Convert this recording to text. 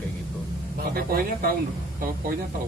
Kayak gitu. Tapi poinnya tahu, poinnya tahu.